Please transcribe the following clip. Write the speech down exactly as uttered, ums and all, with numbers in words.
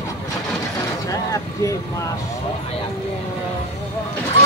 C F G, Masya Allah.